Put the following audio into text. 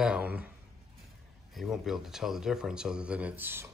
Down, you won't be able to tell the difference other than it's